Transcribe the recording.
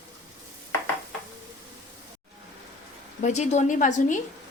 भजी दोन्ही बाजूनी.